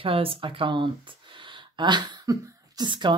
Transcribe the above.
because I can't. Just can't.